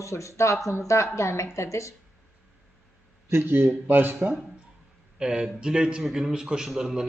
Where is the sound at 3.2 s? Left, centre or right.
Right.